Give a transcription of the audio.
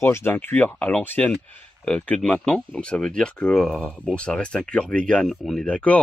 Proche d'un cuir à l'ancienne que de maintenant. Donc ça veut dire que bon, ça reste un cuir vegan, on est d'accord.